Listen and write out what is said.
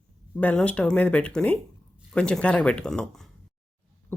బెల్లం స్టవ్ మీద పెట్టుకుని కొంచెం కరగబెట్టుకుందాం.